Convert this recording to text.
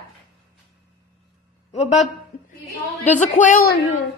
What about... There's a quail in here.